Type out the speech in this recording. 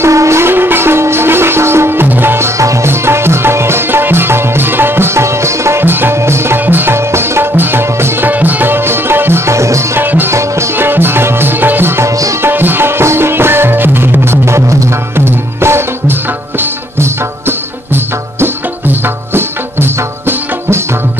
(no speech)